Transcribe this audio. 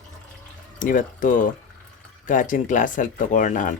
ಇವತ್ತು ಗಾಜಿನ ಗ್ಲಾಸಲ್ಲಿ ತೊಗೊಳ್ಳೋಣ.